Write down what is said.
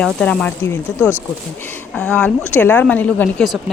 ಯಾವ ಥರ ಮಾಡ್ತೀವಿ ಅಂತ ತೋರಿಸ್ಕೊಡ್ತೀನಿ. ಆಲ್ಮೋಸ್ಟ್ ಎಲ್ಲರ ಮನೇಲೂ ಗಣಿಕೆ ಸೊಪ್ಪನ್ನ.